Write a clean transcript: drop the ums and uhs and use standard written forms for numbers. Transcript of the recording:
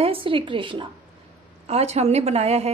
जय श्री कृष्णा। आज हमने बनाया है।